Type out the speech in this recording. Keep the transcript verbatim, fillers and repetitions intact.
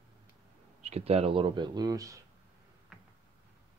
Just get that a little bit loose.